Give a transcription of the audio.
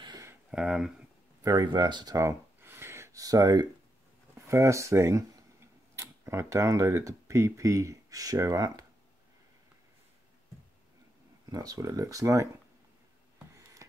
Very versatile. So first thing, I downloaded the PPShow app. That's what it looks like.